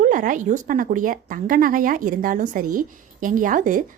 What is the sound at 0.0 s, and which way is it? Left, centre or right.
Speech, right.